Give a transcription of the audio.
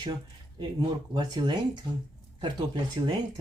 Що морква ціленька, картопля ціленька.